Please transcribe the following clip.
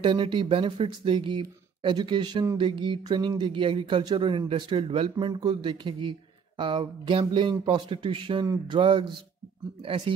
Maternity benefits देगी, education देगी, training देगी, एग्रीकल्चर और इंडस्ट्रियल डेवलपमेंट को देखेगी, gambling, prostitution, drugs ऐसी।